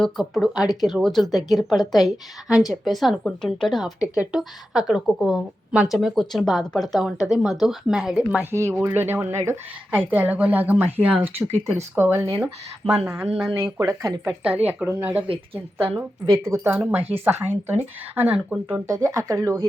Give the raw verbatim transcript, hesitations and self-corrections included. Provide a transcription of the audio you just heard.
ఒకప్పుడు ఆడికి రోజులు దగ్గర పడతాయి అని చెప్పేసి అనుకుంటుంటాడు హాఫ్ టికెట్. అక్కడ ఒక్కొక్క మంచమే కూర్చొని బాధపడుతూ ఉంటుంది మధు. మ్యాడీ మహి ఊళ్ళోనే ఉన్నాడు. అయితే ఎలాగోలాగా మహి ఆచూకీ తెలుసుకోవాలి, నేను మా నాన్నని కూడా కనిపెట్టాలి, ఎక్కడున్నాడో వెతికిస్తాను వెతుకుతాను మహి సహాయంతో అని అనుకుంటుంటుంది. అక్కడ లోహిత్.